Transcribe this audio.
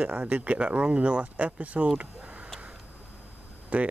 I did get that wrong in the last episode. They